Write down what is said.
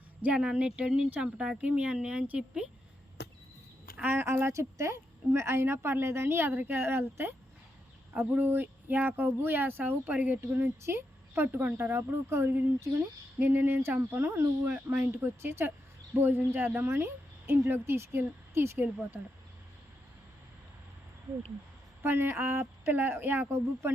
జనాన్ని ఎట్టాడు నేను చంపటానికి మీ అన్నయ్య అని చెప్పి అలా చెప్తే అయినా పర్లేదని ఎదరికి వెళ్తే అప్పుడు యాకోబు ఏశావు పరిగెట్టుకుని వచ్చి పట్టుకుంటారు. అప్పుడు కౌగిలించుకుని నిన్ను నేను చంపను, నువ్వు మా ఇంటికి వచ్చి భోజనం చేద్దామని ఇంట్లోకి తీసుకెళ్ళిపోతాడు. పని ఆ పిల్ల యాకోబు పని.